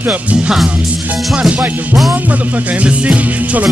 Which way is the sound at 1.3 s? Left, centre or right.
Right.